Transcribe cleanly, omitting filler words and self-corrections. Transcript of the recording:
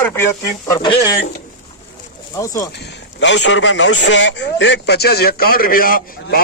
रुपया, तीन परफेक्ट। 900। 900 रुपया, 900, एक 50, 51 रुपया।